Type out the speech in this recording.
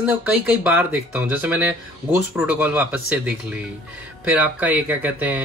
कई कई बार देखता हूँ। जैसे मैंने गोस्ट प्रोटोकॉल वापस से देख ली, फिर आपका ये क्या कहते हैं।